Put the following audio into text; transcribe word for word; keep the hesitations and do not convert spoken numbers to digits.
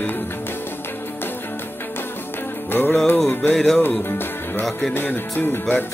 Roll over Beethoven, rocking in a two by.